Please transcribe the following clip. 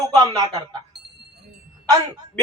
કામ ના કરતા. અને.